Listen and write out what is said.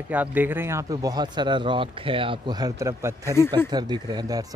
कि आप देख रहे हैं यहाँ पे बहुत सारा रॉक है, आपको हर तरफ पत्थर ही पत्थर दिख रहे हैं। दैट्स।